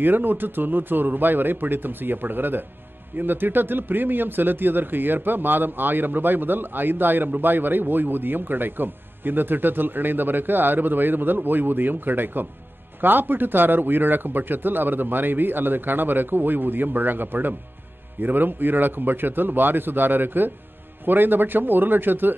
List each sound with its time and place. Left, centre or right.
0.0 s a man's voice: right